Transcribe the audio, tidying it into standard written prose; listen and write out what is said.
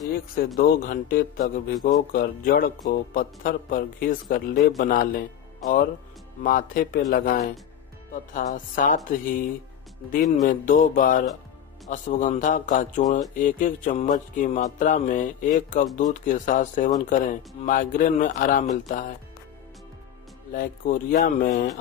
1 से 2 घंटे तक भिगोकर जड़ को पत्थर पर घिसकर लेप बना लें और माथे पे लगाएं तथा साथ ही दिन में 2 बार अश्वगंधा का चूर्ण 1-1 चम्मच की मात्रा में 1 कप दूध के साथ सेवन करें। माइग्रेन में आराम मिलता है। ल्यूकोरिया में।